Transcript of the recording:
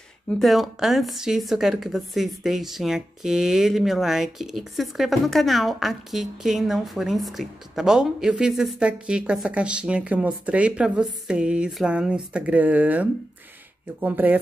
Então, antes disso, eu quero que vocês deixem aquele meu like e que se inscreva no canal aqui, quem não for inscrito, tá bom? Eu fiz esse daqui com essa caixinha que eu mostrei pra vocês lá no Instagram. Eu comprei